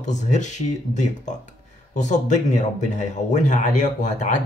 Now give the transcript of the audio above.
تظهرش ضيقتك، وصدقني ربنا هيهونها عليك وهتعدي.